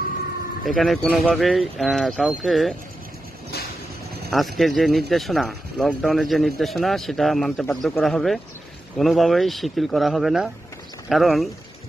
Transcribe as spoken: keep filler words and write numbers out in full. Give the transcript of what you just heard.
এখানে কোনোভাবেই কাউকে আজকের যে নির্দেশনা, লকডাউনের যে নির্দেশনা, সেটা মানতে বাধ্য করা হবে, কোনোভাবেই শিথিল করা হবে না। কারণ।